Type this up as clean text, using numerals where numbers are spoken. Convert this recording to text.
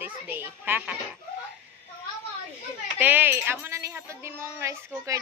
This day. Te, amo na ni hatod ni mong rice cooker.